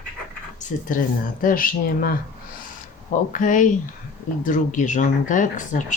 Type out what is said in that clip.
Cytryna też nie ma. Ok. I drugi rządek.